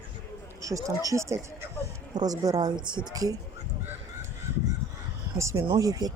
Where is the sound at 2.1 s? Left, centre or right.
Right.